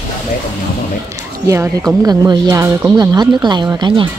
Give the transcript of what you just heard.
Giờ thì cũng gần 10 giờ rồi, cũng gần hết nước lèo rồi cả nhà.